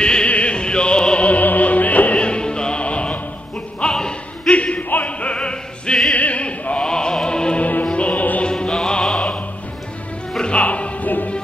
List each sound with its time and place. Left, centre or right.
0.0 s music: left
1.2 s music: left
2.1 s music: left
3.8 s a sound: left
5.0 s opera: left
6.1 s opera: left
6.9 s music: centre
7.9 s music: left
8.5 s music: left
10.4 s music: left